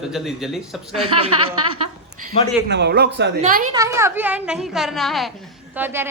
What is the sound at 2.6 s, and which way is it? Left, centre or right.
Speech, right.